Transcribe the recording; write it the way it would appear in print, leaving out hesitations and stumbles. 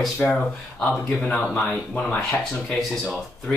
Sphero, I'll be giving out one of my Hexnub cases, or 3